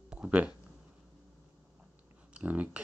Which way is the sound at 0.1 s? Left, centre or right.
Centre.